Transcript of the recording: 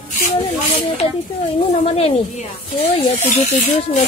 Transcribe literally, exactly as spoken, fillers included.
Gimana nomornya tadi tuh? Ini nomornya nih. Iya. Oh ya, tujuh tujuh sembilan.